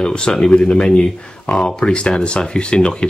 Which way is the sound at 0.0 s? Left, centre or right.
Left.